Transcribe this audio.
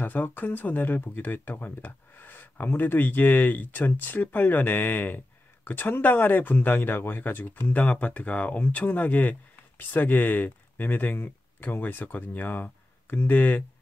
사서 큰 손해를 보기도 했다고 합니다. 아무래도 이게 2007, 8년에 그 천당 아래 분당이라고 해가지고 분당 아파트가 엄청나게 비싸게 매매된 경우가 있었거든요. 근데